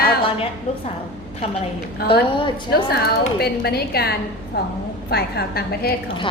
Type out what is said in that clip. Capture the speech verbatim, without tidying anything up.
เอาตอนเนี้ยลูกสาวทำอะไรอยู่ อ๋อ เออใช่ ลูกสาวเป็นบรรณาธิการของฝ่ายข่าวต่างประเทศของ